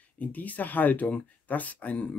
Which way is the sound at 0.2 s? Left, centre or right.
Left.